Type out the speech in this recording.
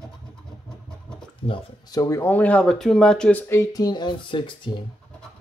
Nothing. So we only have a two matches, 18 and 16.